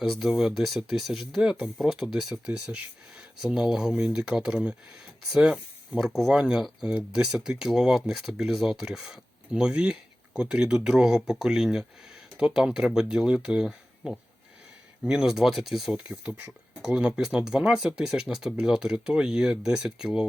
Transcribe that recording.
SDV 10000D, там просто 10 тисяч з аналоговими індикаторами. Це маркування 10 кВт стабілізаторів. Нові, котрі йдуть другого покоління, то там треба ділити, ну, мінус 20%. Тобто, коли написано 12 тисяч на стабілізаторі, то є 10 кВт.